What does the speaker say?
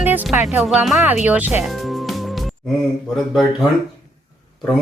સંદેશ પાઠવવામાં આવ્યો છે. હું ભરતભાઈ ઠંડ.